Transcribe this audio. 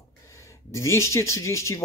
230 V.